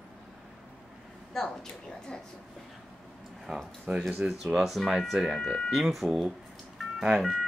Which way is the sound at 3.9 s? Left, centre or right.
Right.